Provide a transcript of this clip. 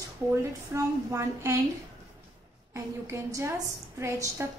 Hold it from one end and you can just stretch the